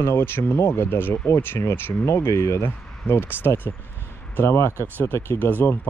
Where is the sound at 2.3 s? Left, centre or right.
Left.